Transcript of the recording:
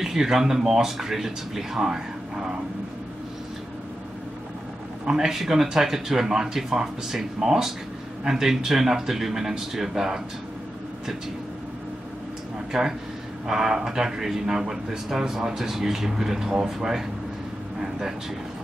Usually run the mask relatively high. I'm actually going to take it to a 95% mask and then turn up the luminance to about 30. Okay, I don't really know what this does. I just usually put it halfway, and that too.